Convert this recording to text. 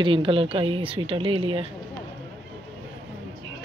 Green colour का ये sweater ले लिया है।